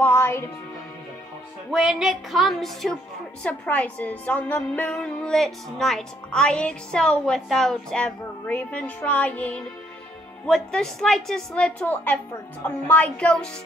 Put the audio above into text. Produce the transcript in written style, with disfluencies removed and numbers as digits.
Wide. When it comes to surprises on the moonlit night, I excel without ever even trying. With the slightest little effort, my ghost.